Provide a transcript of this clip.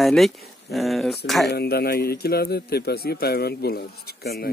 Danaga ekiladi, tepasiga payvand bo'ladi chiqqandan.